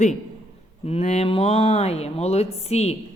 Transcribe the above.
Немає. Молодці.